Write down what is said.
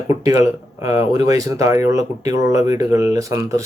കുട്ടികൾ, 1 വയസ്സിന് താഴെയുള്ള കുട്ടികളുള്ള വീടുകളിൽ.